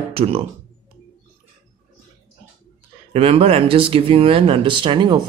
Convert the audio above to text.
To know. Remember, I'm just giving you an understanding of